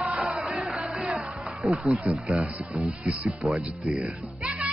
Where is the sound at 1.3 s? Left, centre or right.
Centre.